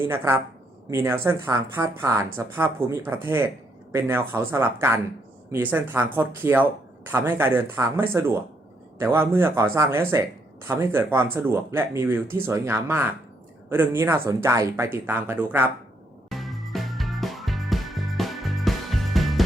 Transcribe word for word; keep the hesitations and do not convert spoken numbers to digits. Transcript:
นะครับ มีแนวเส้นทางพาดผ่านสภาพภูมิประเทศ เป็นแนวเขาสลับกัน มีเส้นทางคดเคี้ยวทำให้การเดินทางไม่สะดวก แต่ว่าเมื่อก่อสร้างแล้วเสร็จทำให้เกิดความสะดวกและมีวิวที่สวยงามมาก เรื่องนี้น่าสนใจไปติดตามกันดูครับ